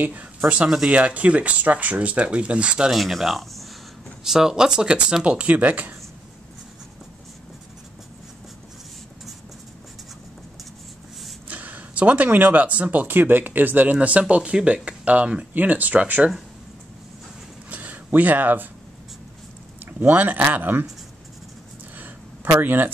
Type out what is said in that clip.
For some of the cubic structures that we've been studying about. So let's look at simple cubic. So one thing we know about simple cubic is that in the simple cubic unit structure, we have one atom per unit.